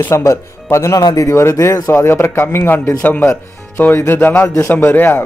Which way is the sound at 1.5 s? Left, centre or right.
Left.